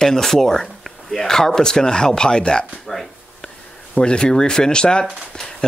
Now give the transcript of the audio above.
And the floor. Yeah. Carpet's going to help hide that. Right. Whereas if you refinish that,